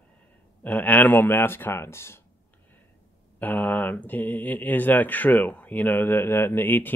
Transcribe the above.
animal mascots. Is that true? You know, that in the